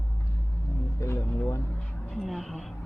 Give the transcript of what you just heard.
เป็นเหลืองล้วน นะคะ